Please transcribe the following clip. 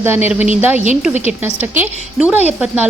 ನೆರವಿನಿಂದ 8 ವಿಕೆಟ್ ನಷ್ಟಕ್ಕೆ 174.